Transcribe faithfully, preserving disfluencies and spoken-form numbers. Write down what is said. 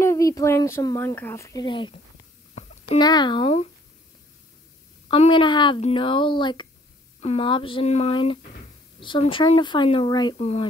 Gonna be playing some Minecraft today. Now, I'm gonna have no, like, mobs in mind, so I'm trying to find the right one.